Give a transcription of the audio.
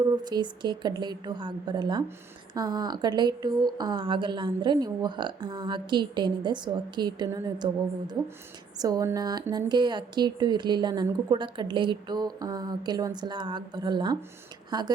ಫೇಸ್ಗೆ ಕಡಲೆ ಹಿಟ್ಟು ಹಾಗೆ ಬರಲ್ಲ. ಕಡಲೆ ಹಿಟ್ಟು ಆಗಲ್ಲ ಅಂದರೆ ನೀವು ಅಕ್ಕಿ ಹಿಟ್ಟೇನಿದೆ, ಸೊ ಅಕ್ಕಿ ಹಿಟ್ಟನ್ನು ನೀವು ತೊಗೋಬೋದು. ಸೊ ನನಗೆ ಅಕ್ಕಿ ಹಿಟ್ಟು ಇರಲಿಲ್ಲ, ನನಗೂ ಕೂಡ ಕಡಲೆ ಹಿಟ್ಟು ಕೆಲವೊಂದು ಸಲ ಆಗಿ ಬರಲ್ಲ. ಹಾಗಾಗಿ.